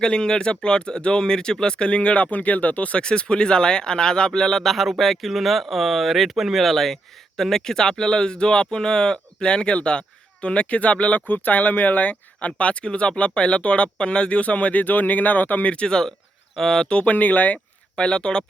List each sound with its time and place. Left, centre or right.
0.0 s speech: centre
3.0 s speech: centre
16.9 s speech: left
17.9 s speech: centre